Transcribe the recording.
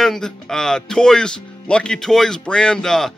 Toys, Lucky Toys brand.